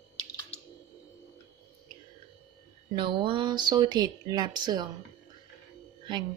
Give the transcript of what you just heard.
Nấu xôi thịt lạp xưởng, hành.